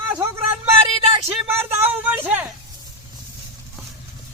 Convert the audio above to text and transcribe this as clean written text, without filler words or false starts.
આ છોકરાને મારી નાખશી, માર દાવું પડશે.